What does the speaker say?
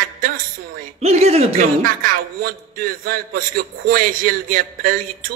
Dans mwen. Men li gen 30 an wi. Ke m pa ka wont devan l paske kwen je l gen pli tou.